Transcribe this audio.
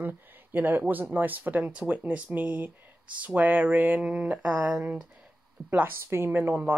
You know, it wasn't nice for them to witness me swearing and blaspheming on